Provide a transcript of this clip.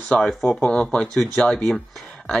Sorry, 4.1.2 Jelly Bean. And